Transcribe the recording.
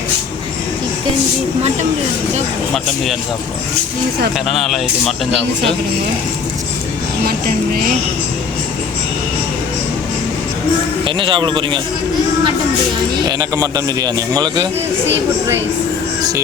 Chicken beef mutton biryani சாப்பிடுங்க. Mutton biryani சாப்பிடுவோம். நீங்கள் சாப்பிடுங்க. கனநாள் ஆயிடுச்சு மட்டன் நீங்கள் சாப்பிட்டு. சாப்பிடுங்க மட்டன் பிரியாணி. என்ன சாப்பிட போகிறீங்க? மட்டன் பிரியாணி. எனக்கு மட்டன் பிரியாணி, உங்களுக்கு? Sea food rice.